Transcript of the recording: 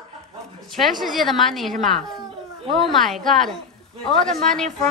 全世界的 money 是吗？Oh my god! All the money from.